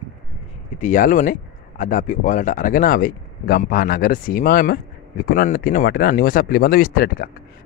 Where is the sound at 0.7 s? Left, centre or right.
Left.